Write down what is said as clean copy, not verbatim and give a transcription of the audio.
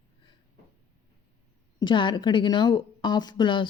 Jar కడిగిన half glass.